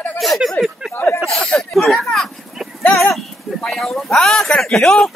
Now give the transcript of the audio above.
Dah, dah. Ah, kada kilo.